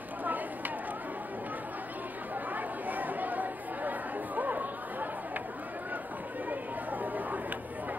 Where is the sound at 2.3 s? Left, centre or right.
Right.